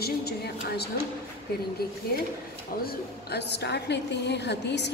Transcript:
जो है आज हम करेंगे, क्लियर। और स्टार्ट लेते हैं हदीस।